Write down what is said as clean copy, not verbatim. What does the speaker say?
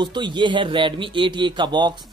दोस्तों ये है Redmi 8A का बॉक्स।